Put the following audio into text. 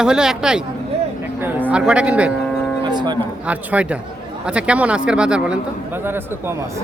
হলো একটাই, আর কয়টা কিনবেন? আর 6টা। আচ্ছা, কেমন আজকের বাজার বলেন তো? বাজার আজকে কম আছে।